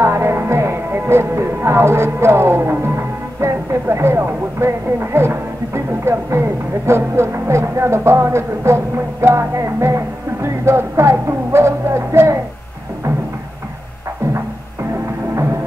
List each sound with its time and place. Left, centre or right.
0.0 s music: right